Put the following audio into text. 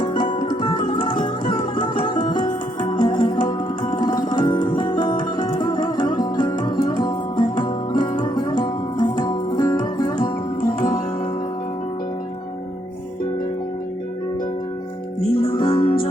নীল।